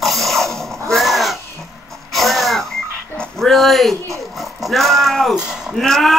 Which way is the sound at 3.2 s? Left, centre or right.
Centre.